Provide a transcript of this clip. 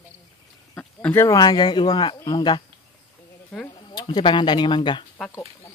Ang sa pangalan iwa nga mangga? Hmm? Ang sa pangalan nga mangga? Pako.